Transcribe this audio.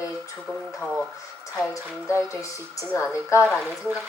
조금 더 잘 전달될 수 있지는 않을까라는 생각.